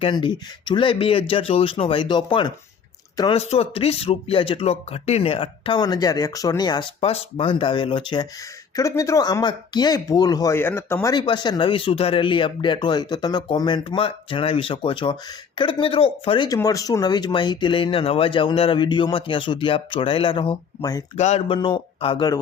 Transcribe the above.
Candy જુલાઈ 2024નો વાયદો પણ 330 રૂપિયા જેટલો ઘટીને 58,100ની આસપાસ બંધ આવેલો છે. ખેડૂત મિત્રો, આમાં ક્યાંય ભૂલ હોય અને તમારી પાસે નવી સુધારેલી અપડેટ હોય તો તમે કોમેન્ટમાં જણાવી શકો છો. ખેડૂત મિત્રો, ફરી જ મળશું નવી જ માહિતી લઈને નવા જ આવનારા વિડીયોમાં. ત્યાં સુધી આપ જોડાયેલા રહો, માહિતગાર બનો, આગળ.